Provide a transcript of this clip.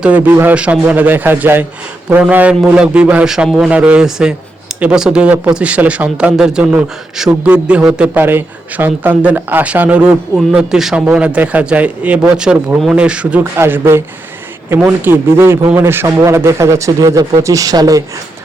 বিবাহের সম্ভাবনা দেখা যায়। প্রণয়নমূলক বিবাহের সম্ভাবনা রয়েছে। এবছর 2025 সালে সন্তানদের জন্য সুখবৃদ্ধি হতে পারে। সন্তানদের আশানুরূপ উন্নতির সম্ভাবনা দেখা যায়। এবছর ভ্রমণের সুযোগ আসবে, এমনকি বিদেশ ভ্রমণের সম্ভাবনা দেখা যাচ্ছে 2025 সালে।